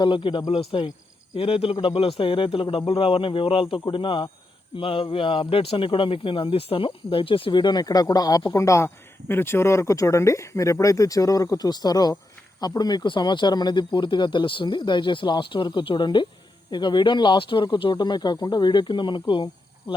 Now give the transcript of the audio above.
ఖాతాలోకి డబ్బులు వస్తాయి, ఏ రైతులకు డబ్బులు వస్తాయి, ఏ రైతులకు డబ్బులు రావనే వివరాలతో కూడిన అప్డేట్స్ అన్ని కూడా మీకు నేను అందిస్తాను. దయచేసి వీడియోని ఎక్కడా కూడా ఆపకుండా మీరు చివరి వరకు చూడండి. మీరు ఎప్పుడైతే చివరి వరకు చూస్తారో అప్పుడు మీకు సమాచారం అనేది పూర్తిగా తెలుస్తుంది. దయచేసి లాస్ట్ వరకు చూడండి. ఇక వీడియోని లాస్ట్ వరకు చూడటమే కాకుండా వీడియో కింద మనకు